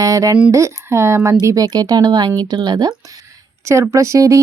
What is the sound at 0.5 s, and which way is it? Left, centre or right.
Speech, right.